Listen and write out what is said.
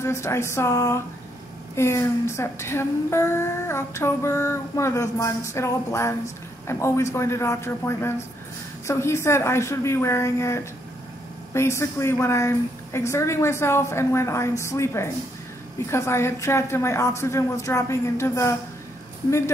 I saw in September, October, one of those months. It all blends. I'm always going to doctor appointments. So he said I should be wearing it basically when I'm exerting myself and when I'm sleeping, because I had checked and my oxygen was dropping into the mid.